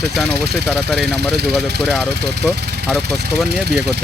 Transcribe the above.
চান অবশ্যই তাড়াতাড়ি এই নাম্বারে যোগাযোগ করে আরও তথ্য, আরও খোঁজখবর নিয়ে বিয়ে করতে।